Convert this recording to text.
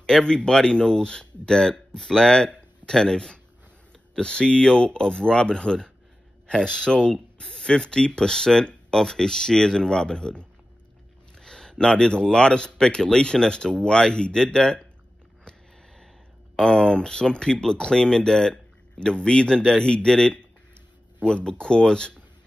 Everybody knows that Vlad Tenev, the CEO of Robinhood, has sold 50% of his shares in Robinhood. Now, there's a lot of speculation as to why he did that. Some people are claiming that the reason that he did it was because